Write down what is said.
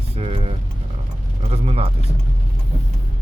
розминатися.